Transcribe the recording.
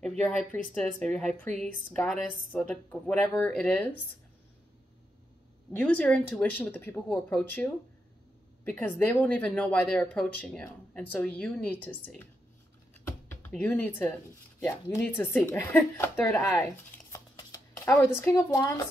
If you're a high priestess, maybe you're high priest, goddess, whatever it is, use your intuition with the people who approach you, because they won't even know why they're approaching you. And so you need to see. You need to see. Third eye. However, this King of Wands,